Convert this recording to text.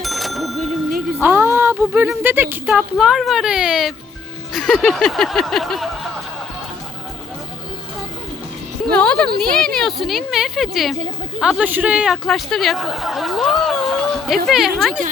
Bu bölüm ne güzel. Aa, bu bölümde de kitaplar var hep. Ne oğlum, niye iniyorsun? İnme Efe'ciğim. Abla şuraya yaklaştır, yaklaş. Allah! Efe hani.